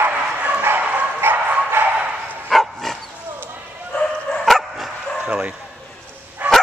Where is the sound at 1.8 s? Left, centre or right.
Right.